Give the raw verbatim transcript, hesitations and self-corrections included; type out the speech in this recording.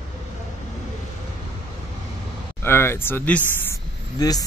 Alright, so this this.